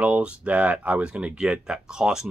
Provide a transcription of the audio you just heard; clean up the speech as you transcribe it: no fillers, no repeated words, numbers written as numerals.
That I was going to get that cost